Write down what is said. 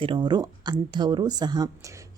ಇರೋರು ಅಂಥವರು ಸಹ.